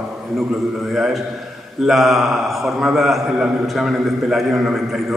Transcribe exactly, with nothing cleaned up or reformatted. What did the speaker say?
El núcleo duro de A E S, la jornada en la Universidad Menéndez Pelayo en el noventa y dos.